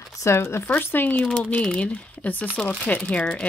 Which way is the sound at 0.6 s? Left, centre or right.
Left.